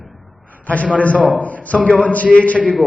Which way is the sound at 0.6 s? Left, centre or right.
Left.